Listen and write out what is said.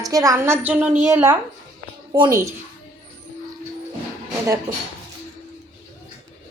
আজকে রান্নার জন্য নিয়ে এলাম পনির। দেখো।